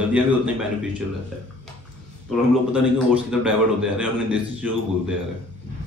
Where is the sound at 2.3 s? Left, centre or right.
Centre.